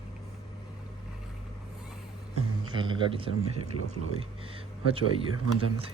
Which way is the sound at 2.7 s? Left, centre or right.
Centre.